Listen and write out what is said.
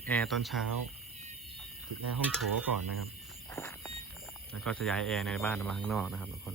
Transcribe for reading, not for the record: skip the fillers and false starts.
แอร์ตอนเช้า ติดแอร์ห้องโถก่อนนะครับ แล้วก็จะย้ายแอร์ในบ้านออกมาข้างนอกนะครับทุกคน